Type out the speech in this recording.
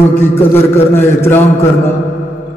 की कदर करना, एहतराम करना।